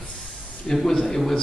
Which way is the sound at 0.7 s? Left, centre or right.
Centre.